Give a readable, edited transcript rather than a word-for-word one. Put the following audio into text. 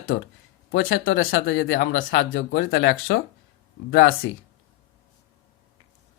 75-এর সাথে যদি আমরা 7 যোগ করি তাহলে 182।